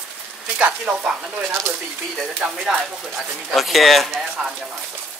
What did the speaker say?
พิกัดที่เราฝังกันด้วยนะเผื่อ4 ปีเดี๋ยวจะจำไม่ได้เพราะเกิดอาจจะมีการ โอเค ย้ายอาคารกันหน่อย